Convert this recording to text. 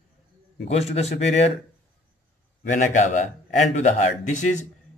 Goes to the superior vena cava and to the heart. This is